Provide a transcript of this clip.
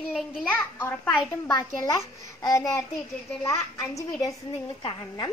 ഇല്ലെങ്കിൽ ഉറപ്പായിട്ടും ബാക്കിയുള്ള നേരത്തെ ഇട്ടിട്ടുള്ള 5 വീഡിയോസ് നിങ്ങൾ കാണണം.